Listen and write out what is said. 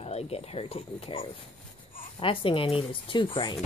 While I get her taken care of. Last thing I need is two crying.